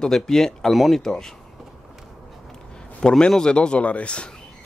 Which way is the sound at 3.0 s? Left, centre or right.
Centre.